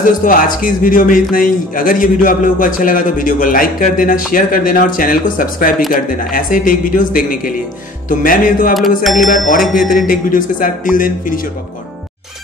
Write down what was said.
दोस्तों आज की इस वीडियो में इतना ही। अगर ये वीडियो आप लोगों को अच्छा लगा तो वीडियो को लाइक कर देना, शेयर कर देना और चैनल को सब्सक्राइब भी कर देना ऐसे ही टेक वीडियोस देखने के लिए। तो मैं मिलता हूँ आप लोगों से अगली बार और एक बेहतरीन टेक वीडियोस के साथ। Till then finish your popcorn.